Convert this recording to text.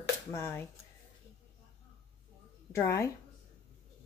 My dry.